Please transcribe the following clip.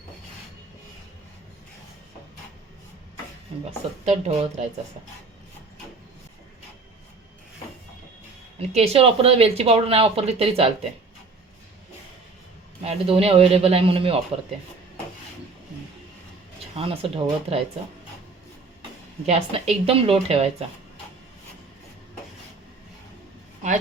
बस, सतत ढवळत राहायचं असं. आणि केशर वापरलं, वेलची पावडर नाही वापरली तरी चालते. माझ्याकडे दोन्ही अवेलेबल आहे म्हणून मी वापरते. छान असं ढवळत राहायचं. गॅसना एकदम लो ठेवायचा. माझ्या.